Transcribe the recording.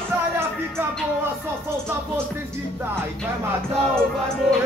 Batalha fica boa, só falta vocês gritar. E vai matar ou vai morrer.